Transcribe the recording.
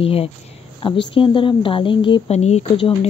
है। अब इसके अंदर हम डालेंगे पनीर को जो हमने।